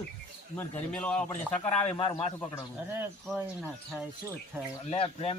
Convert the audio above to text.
મને ઘરે મેલો આવવો પડશે, સકર આવે, મારું માથું પકડવાનું. અરે કોઈ ના થાય, શું થાય? લે પ્રેમ.